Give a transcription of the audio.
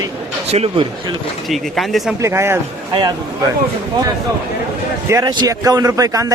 शेलूपूर. ठीक आहे. कांदे संपले काय आज? आहे अजून. 1351 रुपये कांदा.